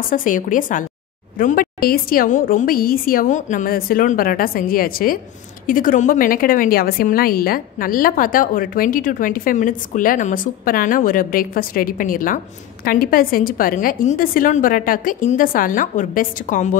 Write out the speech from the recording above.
செய்யக்கூடிய சால்னா. ரொம்ப டேஸ்டியாகவும் ரொம்ப ஈஸியாகவும் நம்ம சிலோன் பரோட்டா செஞ்சியாச்சு. இதுக்கு ரொம்ப மெனக்கெட வேண்டிய அவசியம்லாம் இல்லை. நல்லா பார்த்தா ஒரு 20 to 25 மினிட்ஸ்க்குள்ளே நம்ம சூப்பரான ஒரு பிரேக்ஃபாஸ்ட் ரெடி பண்ணிடலாம். கண்டிப்பாக செஞ்சு பாருங்கள். இந்த சிலோன் பரோட்டாக்கு இந்த சால்னா ஒரு பெஸ்ட் காம்போ.